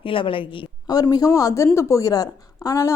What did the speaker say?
இளவழகி. அவர் மிகவும் அதிர்ந்து போகிறார். ஆனாலும்.